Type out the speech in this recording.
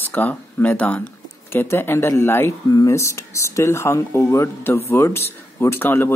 का मैदान। कहते हैं and a light mist still hung over the woods. Woods का मतलब।